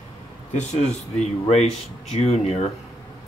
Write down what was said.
This is the Race Junior.